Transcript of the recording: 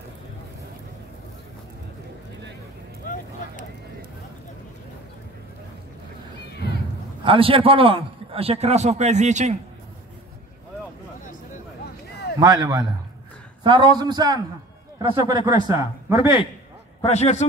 Alisher polvon, o'sha krossovkangizni yeching. Mayli, mayli. Sen rozimisan? Krossovkada kurashsan. Nurbek, kurashaversin.